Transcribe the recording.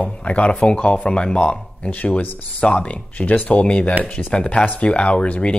I got a phone call from my mom, and she was sobbing. She just told me that she spent the past few hours reading